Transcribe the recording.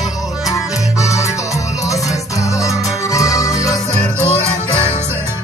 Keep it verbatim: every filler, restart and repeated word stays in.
De todos los estados, mi orgullo ser duranguense.